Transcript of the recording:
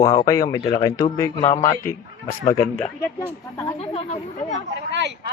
Uhaw kayo, may dala kayong tubig, mga matik, mas maganda.